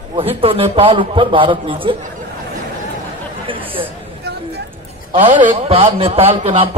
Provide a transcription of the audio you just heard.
वही तो नेपाल ऊपर भारत नीचे। और एक बार नेपाल के नाम।